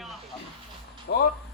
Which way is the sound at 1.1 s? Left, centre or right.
Left.